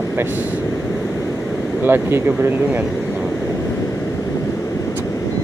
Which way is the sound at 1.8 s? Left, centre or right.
Right.